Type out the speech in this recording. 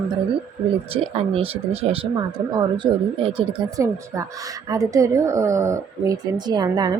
നമ്പറിൽ വിളിച്ച് അന്വേഷിച്ചതിന് ശേഷം മാത്രം ഓരോ ജോലിയും ഏറ്റെടുക്കാൻ ശ്രമിക്കുക. ആദ്യത്തെ ഒരു വീട്ടിൽ നിന്ന് ചെയ്യാവുന്നതാണ്.